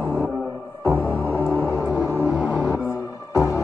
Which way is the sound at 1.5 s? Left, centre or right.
Right.